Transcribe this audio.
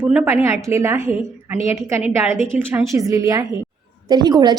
पूर्ण पाणी आटलेलं आहे आणि या ठिकाणी डाळ देखील छान शिजलेली आहे. तर ही घोळाची.